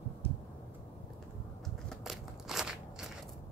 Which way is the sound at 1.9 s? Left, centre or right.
Centre.